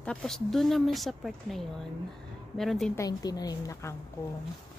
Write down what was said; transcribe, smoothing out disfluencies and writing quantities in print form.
Tapos, doon naman sa part na yon, meron din tayong tinanim na kangkong.